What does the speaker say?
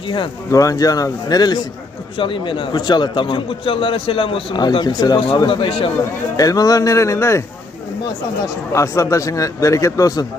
Cihan. Duran Cihan abi. Nerelisin? Kutçalıyım ben abi. Kutçalı, tamam. Bütün Kutçalılara selam olsun buradan. Bütün Aleykümselam abi. Bozkurt'a da inşallah. Elmalar nerenin dayı? Elma Aslantaş'ın. Aslan taşını bereketli olsun.